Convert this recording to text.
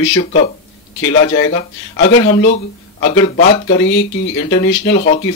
विश्व कप खेला जाएगा। अगर हम लोग बात करें कि इंटरनेशनल हॉकी